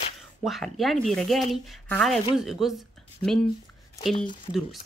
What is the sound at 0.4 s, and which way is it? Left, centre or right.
Speech, centre.